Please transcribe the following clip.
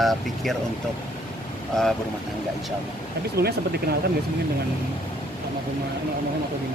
Pikir untuk berumah tangga, insya Allah. Tapi sebelumnya sempat dikenalkan nggak sih mungkin dengan almarhum atau gimana?